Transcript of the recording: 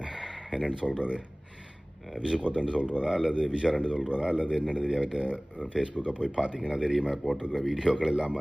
என்னென்னு சொல்கிறது, விசுக்கோத்தன்னு சொல்கிறதா அல்லது விஷரன்னு சொல்கிறதா அல்லது என்னென்னு தெரியாத ஃபேஸ்புக்கை போய் பார்த்தீங்கன்னா தெரியுமா, போட்டிருக்கிற வீடியோக்கள் எல்லாம்.